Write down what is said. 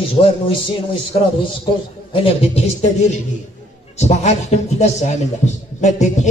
Izwarn, wis sin, wis kraḍ, wis kkuẓ, alliɣ d-itḥiss di rjlin. Ṣbaḥ nḥkem fell-as ɛam n lḥebs. Ma d-itḥiss.